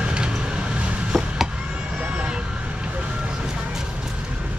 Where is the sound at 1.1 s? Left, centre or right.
Centre.